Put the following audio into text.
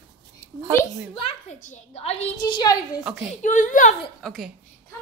This Hot Wheels. Packaging. I need to show this. Okay. You'll love it. Okay.